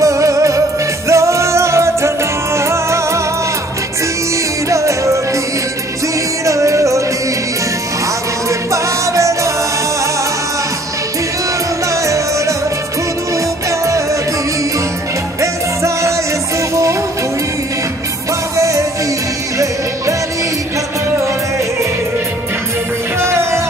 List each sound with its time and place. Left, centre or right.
0.0 s music: right
4.6 s music: right
6.4 s music: right
8.5 s music: right
11.9 s music: right
13.7 s music: right
15.4 s music: right
18.6 s music: right
23.2 s music: right